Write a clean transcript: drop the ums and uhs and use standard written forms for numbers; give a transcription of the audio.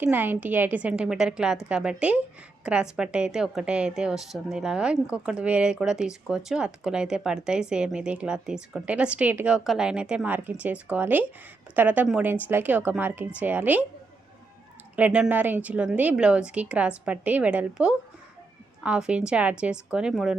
90-80 centimetre cloth కాబట్టి cross పట్టి అయితే ఒకటే అయితే వస్తుంది. ఇలాగా ఇంకొకటి వేరే కూడా తీసుకోవచ్చు, అతుకులు అయితే పడతాయి సేమ్ ఇదే క్లాత్ తీసుకుంటే. ఇలా స్ట్రైట్గా ఒక లైన్ అయితే మార్కింగ్ చేసుకోవాలి. తర్వాత 3 ఇంచులకి ఒక మార్కింగ్ చేయాలి. 2.5 ఇంచులు ఉంది బ్లౌజ్కి క్రాస్ పట్టి వెడల్పు. Half inch add చేసుకొని 3.